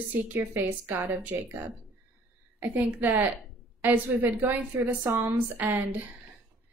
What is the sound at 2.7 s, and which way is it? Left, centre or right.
A woman's voice, right.